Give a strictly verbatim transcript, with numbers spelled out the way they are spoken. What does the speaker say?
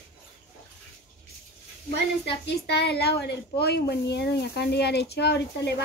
Bueno, este, aquí está el agua del pollo. Bueno, ya doña Candy ya le echó, ahorita le va.